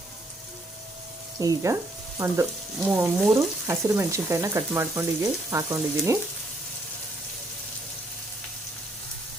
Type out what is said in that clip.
ಈಗ ಒಂದು 3 ಹಸಿರು ಮೆಣಸಿನ್ಕಾಯಿನ ಕಟ್ ಮಾಡ್ಕೊಂಡು ಹೀಗೆ ಹಾಕ್ಕೊಂಡಿದ್ದೀನಿ.